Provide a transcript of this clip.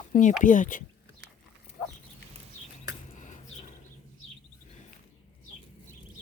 Ні, 5.